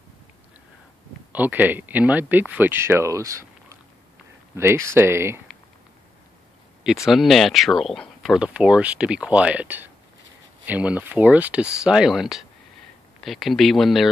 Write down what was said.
Okay, in my Bigfoot shows, they say it's unnatural for the forest to be quiet. And when the forest is silent, that can be when there